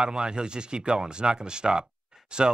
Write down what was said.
Bottom line, he'll just keep going. It's not going to stop. So.